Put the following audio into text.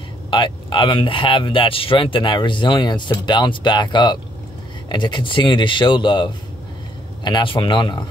I'm having that strength and that resilience to bounce back up and to continue to show love. And that's from Nonna.